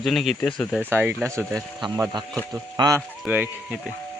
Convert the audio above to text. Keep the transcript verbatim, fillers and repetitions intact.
अजून एक इथे सुद्धा आहे, साईडला सुद्धा आहे. थांबा, दाखवतो. हा, एक इथे.